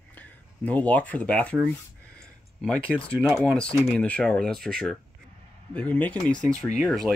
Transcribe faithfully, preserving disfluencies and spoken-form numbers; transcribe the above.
No lock for the bathroom. My kids do not want to see me in the shower, that's for sure. They've been making these things for years. Like,